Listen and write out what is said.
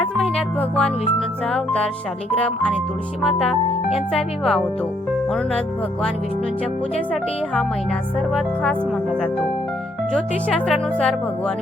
याच महिन्यात भगवान विष्णूंचा अवतार शालिग्राम आणि तुळशी माता यांचा विवाह होतो. म्हणूनच भगवान विष्णूंच्या पूजेसाठी हा महिना सर्वात खास मानला जातो. ज्योतिषशास्त्रानुसार भगवान